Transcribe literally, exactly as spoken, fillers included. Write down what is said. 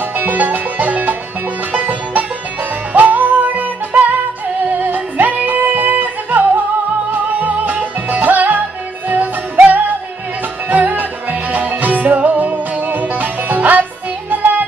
Born in the mountains many years ago, climbed these hills and valleys through the rain and snow. I've seen the light.